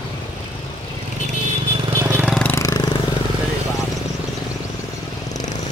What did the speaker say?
Sẽ đi vào.